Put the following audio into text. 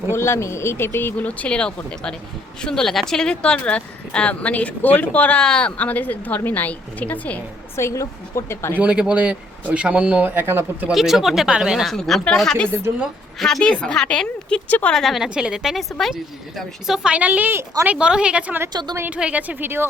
বললামই এই টাইপের এগুলো ছেলেরাও পড়তে পারে, সুন্দর লাগে। আর ছেলেদের তো আর মানে গোল্ড পরা আমাদের ধর্মে নাই, ঠিক আছে? সো এগুলো পড়তে পারে। ওই যে অনেকে বলে ওই সামান্য একানা পড়তে পারবে, এটা কিচ্ছু পড়তে পারবে ভুল কথা না। না। আপনারা আসলে গোল্ড পরা ছেলেদের জন্য হাদিস ঘাটেন, কিচ্ছু পরা যাবে না ছেলেদের, তাই না ইউসুফ ভাই? জি, যেটা আমি সো ফাইনালি অনেক বড় হয়ে গেছে আমাদের, 14 মিনিট হয়ে গেছে ভিডিও।